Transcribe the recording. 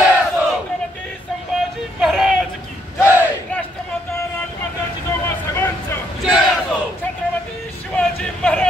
छत्रपती संभाजी महाराज की जय. राष्ट्रमाता राजमाता जिजाऊ साहेबांचा जय. छत्रपती शिवाजी महाराज.